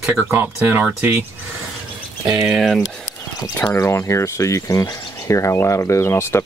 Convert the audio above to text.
Kicker Comp 10 RT, and I'll turn it on here so you can hear how loud it is, and I'll step